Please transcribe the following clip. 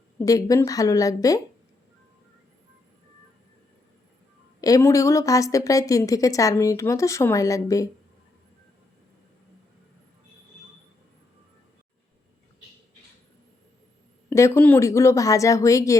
দেখবেন ভালো লাগবে। এই মুড়িগুলো ভাজতে প্রায় 3 থেকে 4 মিনিট মতো সময় লাগবে। দেখুন মুড়িগুলো ভাজা হয়ে গিয়ে।